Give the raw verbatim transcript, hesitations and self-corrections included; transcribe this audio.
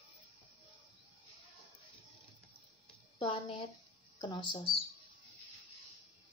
Planet Knossos.